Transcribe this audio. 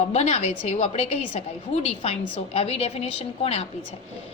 બનાવે છે એવું આપણે કહી શકાય. Who define so? આવી ડેફિનેશન કોણે આપી છે?